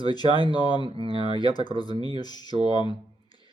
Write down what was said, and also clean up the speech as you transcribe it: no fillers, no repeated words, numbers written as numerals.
Звичайно, я так розумію, що.